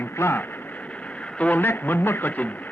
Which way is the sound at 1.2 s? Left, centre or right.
Left.